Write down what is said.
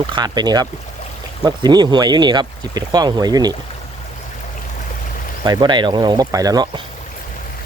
ขาดไปนี่ครับ มันสิมีห่วยอยู่นี่ครับสิเป็นคลองห่วยอยู่นี่ ไปบ่ได้ดอกน้องบ่ไปแล้วเนาะ